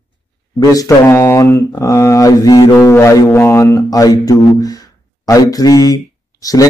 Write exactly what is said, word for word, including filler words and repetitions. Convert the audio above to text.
Based on uh, I zero, I one, I two, I three, select.